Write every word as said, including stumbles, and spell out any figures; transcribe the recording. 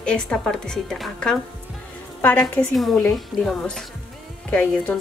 Esta partecita acá para que simule, digamos, que ahí es donde